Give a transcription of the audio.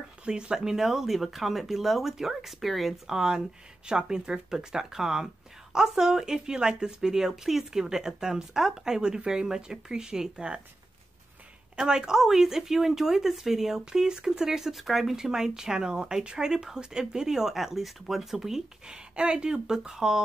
Please let me know. Leave a comment below with your experience on shopping thriftbooks.com. Also, if you like this video, please give it a thumbs up. I would very much appreciate that. And like always, if you enjoyed this video, please consider subscribing to my channel. I try to post a video at least once a week, and I do book hauls,